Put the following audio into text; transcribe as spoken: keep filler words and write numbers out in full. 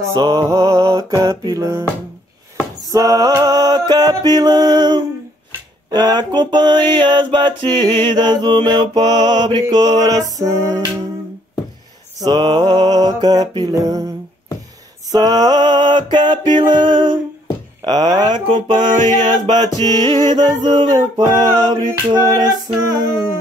Só capilão, só capilão, acompanhe as batidas do meu pobre coração. Só capilão, só capilão, acompanhe as batidas do meu pobre coração.